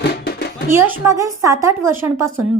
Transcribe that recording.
यश मागील 7-8 वर्षांपासून.